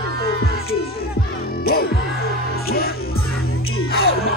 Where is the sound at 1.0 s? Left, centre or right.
Left.